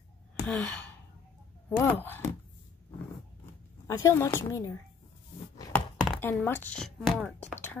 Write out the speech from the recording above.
Whoa. I feel much meaner and much more determined.